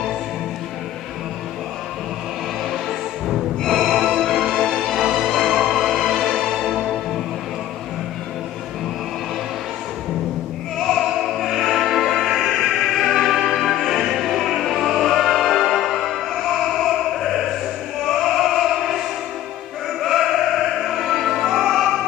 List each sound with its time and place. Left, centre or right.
2.7 s music: centre
10.9 s opera: centre
12.4 s music: centre
18.0 s opera: centre
20.0 s music: centre